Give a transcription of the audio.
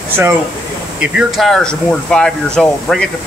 So if your tires are more than 5 years old, bring it to